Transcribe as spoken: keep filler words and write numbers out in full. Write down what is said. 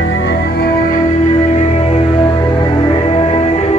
(no speech)